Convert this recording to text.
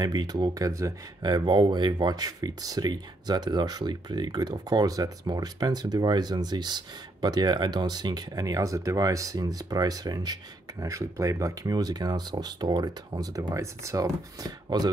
Maybe to look at the Huawei Watch Fit 3. That is actually pretty good. Of course, that is more expensive device than this, but yeah, I don't think any other device in this price range can actually play back music and also store it on the device itself. Other